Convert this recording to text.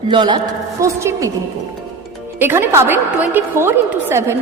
Lalat, পশ্চিম মেদিনীপুর। এখানে পাবেন 24x7।